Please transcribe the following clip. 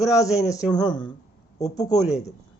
మృగరాజైన సింహం ఒప్పుకోలేదు.